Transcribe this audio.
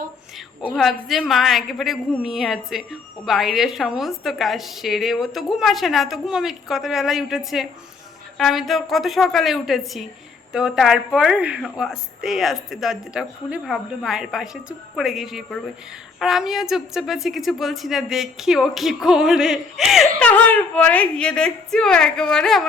ও ভাবছে মা একেবারে ঘুমিয়ে আছে। ও বাইরের সমস্ত কাজ সেরে, ও তো ঘুম আসে না, তো ঘুমাবে কি, কত বেলায় উঠেছে, আর আমি তো কত সকালে উঠেছি। তো তারপর ও আস্তে আস্তে দরজাটা খুলে ভাবলো মায়ের পাশে চুপ করে গিয়ে শুয়ে পড়বে। আর আমিও চুপচাপ আছি, কিছু বলছি না, দেখি ও কি করে। তারপরে গিয়ে দেখছি ও একেবারে আমার।